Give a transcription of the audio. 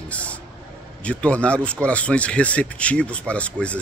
De tornar os corações receptivos para as coisas.